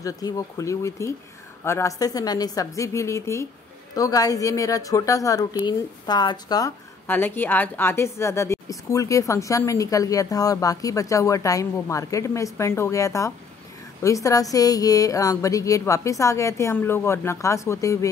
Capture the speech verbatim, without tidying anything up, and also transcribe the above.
जो थी वो खुली हुई थी और रास्ते से मैंने सब्ज़ी भी ली थी। तो गाइज़ ये मेरा छोटा सा रूटीन था आज का। हालांकि आज आधे से ज़्यादा दिन स्कूल के फंक्शन में निकल गया था और बाकी बचा हुआ टाइम वो मार्केट में स्पेंड हो गया था। तो इस तरह से ये अकबरी गेट वापस आ गए थे हम लोग और नखास होते हुए।